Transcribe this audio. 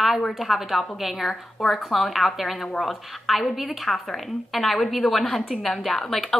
I were to have a doppelganger or a clone out there in the world, I would be the Catherine and I would be the one hunting them down, like a